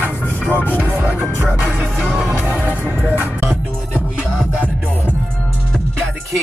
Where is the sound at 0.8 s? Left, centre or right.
Right.